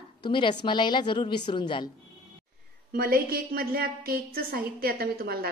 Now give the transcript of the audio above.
तुम्ही रसमलाईला जरूर विसरून जाल. मलई केकमधल्या केकचं साहित्य आता मी तुम्हाला.